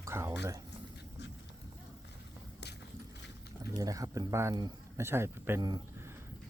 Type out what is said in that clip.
เขาเลย อันนี้นะครับเป็นบ้านไม่ใช่เป็น